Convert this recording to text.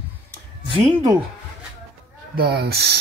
Vindo das